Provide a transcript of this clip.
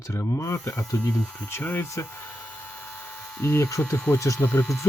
Тримати, а тоді він включається. І якщо ти хочеш, наприклад,